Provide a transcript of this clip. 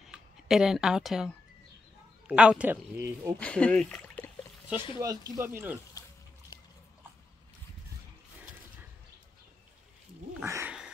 Er det en aftale? Aftale. Okay. Så skal du også give mig min øl.